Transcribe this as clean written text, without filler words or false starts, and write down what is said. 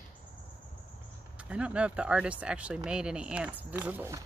I don't know if the artist actually made any ants visible.